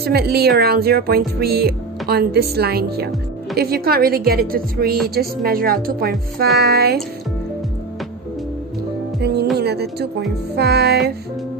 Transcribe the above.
Approximately around 0.3 on this line here. If you can't really get it to 3, just measure out 2.5. Then you need another 2.5.